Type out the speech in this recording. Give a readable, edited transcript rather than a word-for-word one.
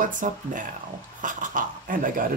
What's up now? And I got it.